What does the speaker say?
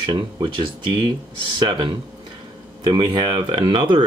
Which is D7. Then we have another